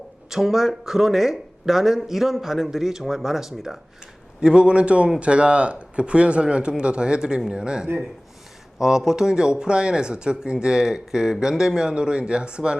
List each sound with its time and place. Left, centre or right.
0.3 s speech: centre